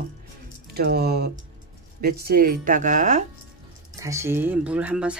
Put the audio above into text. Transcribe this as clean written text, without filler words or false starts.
저 며칠 있다가 다시 물 한번.